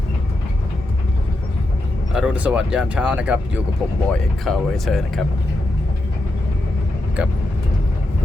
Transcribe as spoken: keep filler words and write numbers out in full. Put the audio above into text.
อรุณสวัสดิ์ยามเช้านะครับ อยู่กับผมบอยเอ็กคาเวเตอร์นะครับ กับ